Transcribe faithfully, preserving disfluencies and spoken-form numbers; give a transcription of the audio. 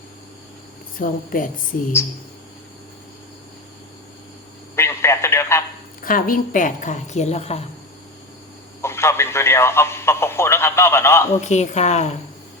สองแปดสี่ วิ่งแปดตัวเดียวครับ ค่ะวิ่งแปดค่ะ เขียนแล้วค่ะ ผมชอบวิ่งตัวเดียว เอาประกบคู่นะครับนอกอ่ะเนาะ โอเคค่ะ